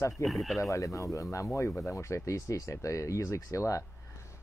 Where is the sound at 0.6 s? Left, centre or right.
Left.